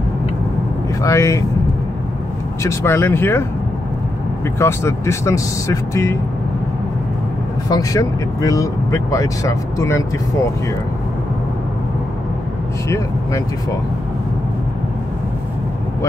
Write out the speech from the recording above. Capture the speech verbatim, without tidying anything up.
If I change my lane here, because the distance safety function, it will brake by itself. two ninety-four here, here ninety-four.